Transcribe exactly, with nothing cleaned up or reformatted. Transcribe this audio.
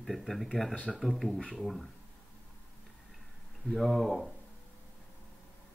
Että mikä tässä totuus on. Joo.